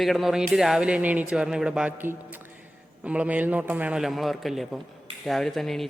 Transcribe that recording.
കിടന്നുറങ്ങിയിട്ട് രാവിലെ തന്നെ എണീച്ച് പറഞ്ഞു ഇവിടെ ബാക്കി നമ്മളെ മേൽനോട്ടം വേണമല്ലോ, നമ്മളെ വർക്കല്ലേ. അപ്പം രാവിലെ തന്നെ എണീച്ച്.